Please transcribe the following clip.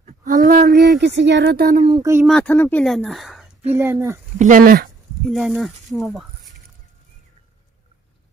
Allah'ın vergisi yaradanımın kıymetini bilene. Bilene. Bilene. Bilene. Buna bak.